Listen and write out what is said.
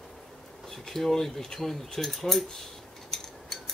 Securely between the two plates.